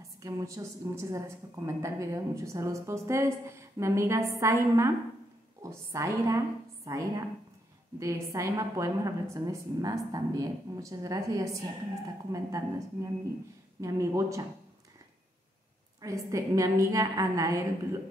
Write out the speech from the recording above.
Así que muchas, muchas gracias por comentar el video, muchos saludos para ustedes. Mi amiga Saima, o Zaira, de Saima Poemas, Reflexiones y más también. Muchas gracias, ella siempre me está comentando, es mi amigocha. Mi amiga Anael.